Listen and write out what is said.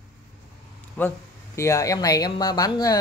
Vâng, thì em này em bán.